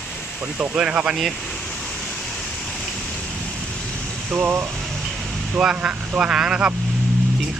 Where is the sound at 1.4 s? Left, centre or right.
Centre.